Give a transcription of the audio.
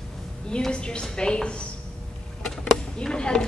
Used your space. You even had